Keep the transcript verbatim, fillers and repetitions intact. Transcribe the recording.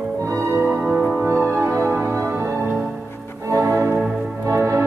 (no speech)